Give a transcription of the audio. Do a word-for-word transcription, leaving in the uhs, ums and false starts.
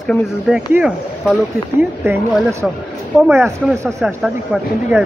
Camisas bem aqui, ó. Falou que tinha, tem, olha só. Ô, mãe, as camisas sociais tá de quanto? Me diga aí.